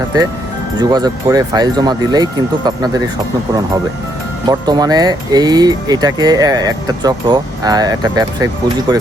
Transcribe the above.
সাথে যোগাযোগ করে ফাইল জমা দিলেই কিন্তু আপনাদের এই স্বপ্ন পূরণ হবে। বর্তমানে এটাকে একটা চক্র, একটা ব্যবসায়িক পুঁজি করে।